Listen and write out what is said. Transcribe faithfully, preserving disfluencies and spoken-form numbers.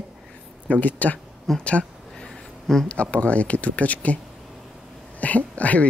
여기 자, 응, 자. 응, 아빠가 이렇게 눕혀줄게. 아유.